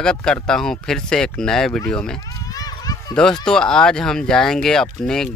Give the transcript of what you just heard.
स्वागत करता हूं फिर से एक नए वीडियो में। दोस्तों आज हम जाएंगे अपने।